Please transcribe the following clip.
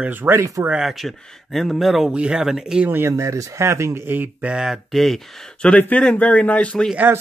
Is ready for action. In the middle, we have an alien that is having a bad day. So they fit in very nicely as